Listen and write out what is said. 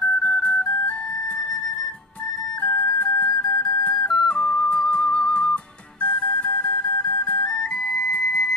(no speech)